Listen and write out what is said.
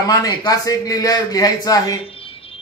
प्रमाण एकास एक लिहायचं आहे.